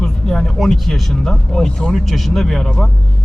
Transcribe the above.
Yani 12 yaşında, 12-13 yaşında bir araba.